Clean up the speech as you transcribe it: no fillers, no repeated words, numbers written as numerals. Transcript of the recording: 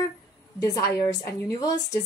desires and universe.